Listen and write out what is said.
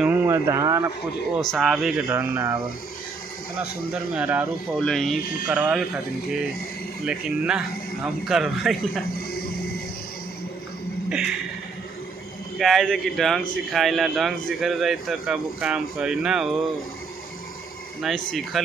गेहूं आ धान कुछ ओसावे के ढंग ना आवे। इतना सुंदर मेहरारू पौले ही कुल करवावे खातिर के, लेकिन ना हम करवाइला। काहे से कि ढंग सिखाइला, ढंग सिखल रही त कबो काम करी ना हो, नहीं सीखल।